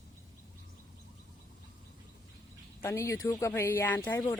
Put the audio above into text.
ตอนนี้ YouTube ก็พยายามจะให้พวก